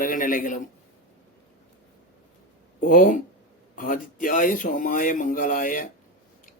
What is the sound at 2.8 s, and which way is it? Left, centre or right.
Speech, left.